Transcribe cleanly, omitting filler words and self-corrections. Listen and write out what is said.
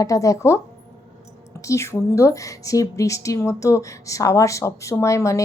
দেখো কি সুন্দর, সেই বৃষ্টির মতো শাওয়ার সবসময় মানে।